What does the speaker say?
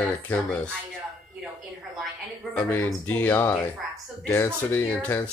Chemist. Item, you know, in her line. And I mean, DI, density, intensity.